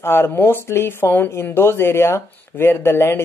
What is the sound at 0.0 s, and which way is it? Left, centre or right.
Speech, left.